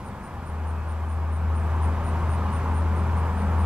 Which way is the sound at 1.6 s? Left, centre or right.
Right.